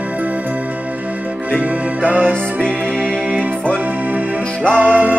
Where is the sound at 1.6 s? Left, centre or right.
Right.